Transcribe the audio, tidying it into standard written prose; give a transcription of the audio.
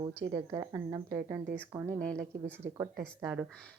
బూచి దగ్గర అన్నం ప్లేటును తీసుకొని నేలకి విసిరి కొట్టేస్తాడు.